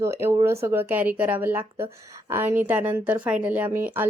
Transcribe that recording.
एवढं सगळं कॅरी करावं लागतं. आणि त्यानंतर फायनली आम्ही आलो.